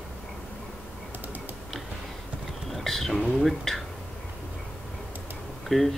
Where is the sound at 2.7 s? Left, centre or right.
Centre.